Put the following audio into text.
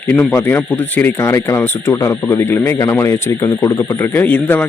இன்னும் பார்த்தீங்கன்னா புதுச்சேரி, காரைக்கால் அந்த சுற்றுவட்டார பகுதிகளுமே கனமழை எச்சரிக்கை வந்து கொடுக்கப்பட்டிருக்கு. இந்த